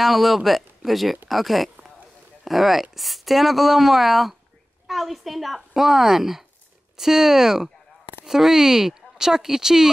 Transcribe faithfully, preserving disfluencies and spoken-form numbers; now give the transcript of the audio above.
Down a little bit, because you're, okay. All right, stand up a little more, Al. Allie, stand up. One, two, three, Chuck E. Cheese.